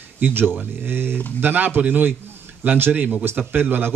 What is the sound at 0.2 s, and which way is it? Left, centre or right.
A man's voice, right.